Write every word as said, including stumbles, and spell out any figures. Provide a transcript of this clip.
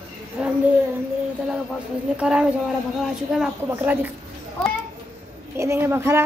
अल्हम्दुलिल्लाह ताला का बहुत फजल करम है, हमारा बकरा आ चुका है। मैं आपको बकरा दिखा, ये देखें बकरा।